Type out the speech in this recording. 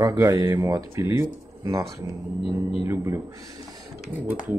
Рога я ему отпилил, нахрен не люблю. Ну, вот.